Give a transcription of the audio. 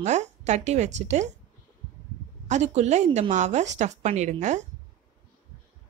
தட்டி வச்சுட்டு அதுக்குள்ளே இந்த மாவை ஸ்டஃப் பண்ணிடுங்க.